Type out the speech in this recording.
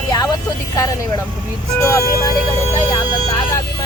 ಯಾವತ್ತೂ ಧಿಕ್ಕಾರನೇ ಮೇಡಮ್. ವಿಷ್ಣು ಅಭಿಮಾನಿಗಳಿಲ್ಲ, ಯಾವ ದಾದ ಅಭಿಮಾನಿ.